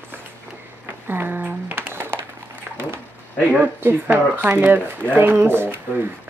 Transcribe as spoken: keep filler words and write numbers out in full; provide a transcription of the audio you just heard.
Um, Oh, there you go. Different kind of things. Yeah, Four, boom.